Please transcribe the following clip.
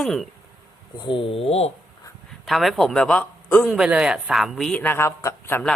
โอ้โห ทำให้ผมแบบว่าอึ้งไปเลยอ่ะ3 วินะครับสำหรับ